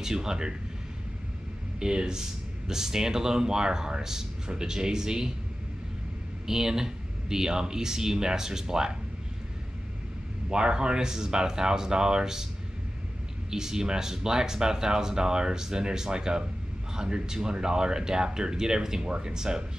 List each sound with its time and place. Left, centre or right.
0.0 s speech: centre
1.8 s speech: centre
6.4 s speech: centre
10.5 s speech: centre
13.5 s speech: centre